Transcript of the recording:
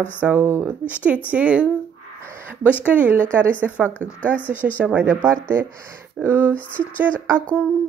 Sau, știți, bășcăriile care se fac în casă și așa mai departe. Sincer, acum